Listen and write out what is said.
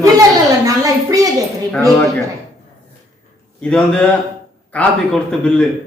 இல்ல இல்ல இல்ல, நல்லா இப்படியே கேட்குறேன், இப்படியே கேட்குறேன். இது வந்து காப்பி கொடுத்த பில்லு.